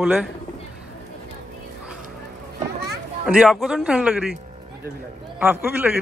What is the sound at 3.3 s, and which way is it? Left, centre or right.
Speech, centre.